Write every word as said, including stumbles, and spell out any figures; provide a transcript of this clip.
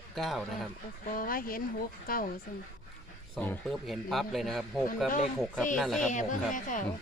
เก้านะครับ โอปอว่าเห็นหกเก้าซึ่ง ส่องปุ๊บเห็นปั๊บเลยนะครับหกครับเลขหกครับนั่นแหละครับหกครับ ค่ะ